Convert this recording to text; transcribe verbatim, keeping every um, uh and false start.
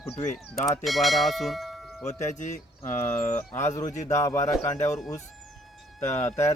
फुटवे दहा ते बारा असून व त्याची अ, आज रोजी दहा बारा कांड्यावर ऊस त- तयार.